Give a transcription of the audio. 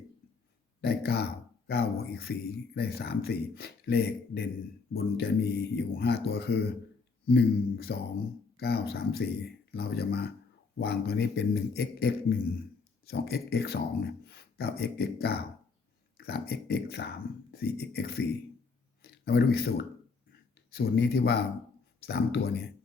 ได้ 9 9บวกอีก 4 ได้ 3 4 เลขเด่นบนจะมีอยู่ 5 ตัวคือ 1 2 9 3 4 เราจะมาวางตัวนี้เป็น 1 x x 1 2 x x 2 9 x x 9 3 x x 3 4 x x 4เรามาดูอีกสูตร สูตรนี้ที่ว่า 3 ตัวเนี่ย